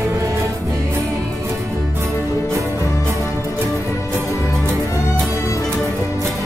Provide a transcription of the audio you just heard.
With me.